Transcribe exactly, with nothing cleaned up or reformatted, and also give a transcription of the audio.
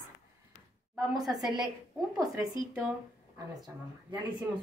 Vamos a hacerle un postrecito a nuestra mamá. Ya le hicimos.